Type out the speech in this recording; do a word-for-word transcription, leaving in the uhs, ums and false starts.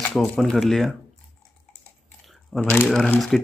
इसको ओपन कर लिया और भाई अगर हम इसकी।